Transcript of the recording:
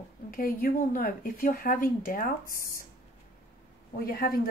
Okay, you will know if you're having doubts or you're having